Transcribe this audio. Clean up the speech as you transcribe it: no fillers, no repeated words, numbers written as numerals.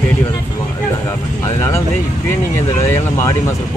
தேடி வருதுன்னு சொல்லுவாங்க. அதுதான் காரணம். அதனால வந்து இப்பயே நீங்கள் இந்த விதையெல்லாம் நம்ம ஆடி மாதம்.